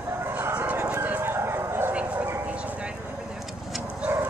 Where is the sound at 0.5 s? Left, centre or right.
Right.